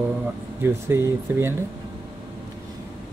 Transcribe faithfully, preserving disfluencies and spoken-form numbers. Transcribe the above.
You see three hundred.